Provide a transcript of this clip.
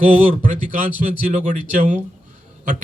కోవూరు ప్రతి కాన్స్టిట్యున్సీలో కూడా ఇచ్చాము.